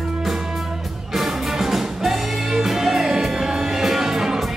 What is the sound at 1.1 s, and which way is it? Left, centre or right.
Music, centre.